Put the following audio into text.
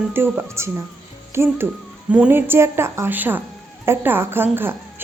জানতেও পারছি না, কিন্তু মনের যে একটা আশা, একটা আকাঙ্ক্ষা।